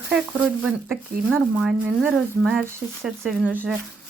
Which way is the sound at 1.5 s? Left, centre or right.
Centre.